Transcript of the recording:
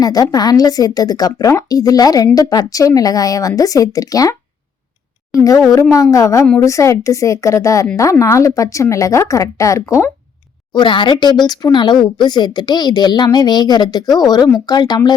அதை பேனில் சேர்த்ததுக்கப்புறம் இதில் 2 பச்சை மிளகாயை வந்து சேர்த்துருக்கேன். நீங்கள் ஒரு மாங்காவை முழுசாக எடுத்து சேர்க்குறதா இருந்தால் 4 பச்சை மிளகாய் கரெக்டாக இருக்கும். ஒரு அரை டேபிள் ஸ்பூன் அளவு உப்பு சேர்த்துட்டு இது எல்லாமே வேகிறதுக்கு ஒரு 3/4 டம்ளர்.